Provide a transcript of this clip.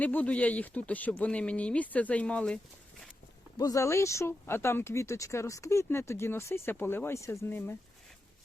Не буду я їх тут, щоб вони мені місце займали. Бо залишу, а там квіточка розквітне, тоді носися, поливайся з ними.